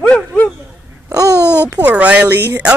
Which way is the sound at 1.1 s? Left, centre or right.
Right.